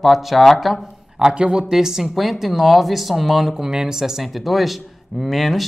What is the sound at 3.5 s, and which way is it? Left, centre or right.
Speech, centre.